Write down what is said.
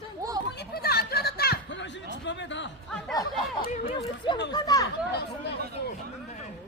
오, 홍익표도 안 들어졌다. 화장실 집합해 다. 안돼, 안돼. 우리 집에 못 간다.